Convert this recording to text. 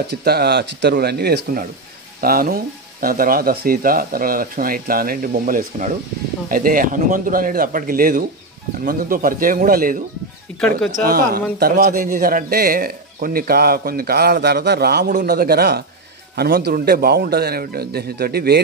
చిత్తరువులన్నీ వేసుకున్నాడు. తాను తన తర్వాత సీత, తర్వాత లక్ష్మణ ఇట్లా అనేది బొమ్మలు వేసుకున్నాడు. అయితే హనుమంతుడు అనేది అప్పటికి లేదు, హనుమంతుడితో పరిచయం కూడా లేదు. ఇక్కడికి వచ్చాక తర్వాత ఏం చేశారంటే కొన్ని కాలాల తర్వాత రాముడు ఉన్న దగ్గర హనుమంతుడు ఉంటే బాగుంటుంది అనే ఉద్దేశంతో వేరే.